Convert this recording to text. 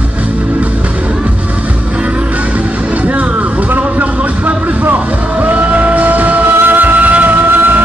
Bien, on va le refaire encore une fois plus fort.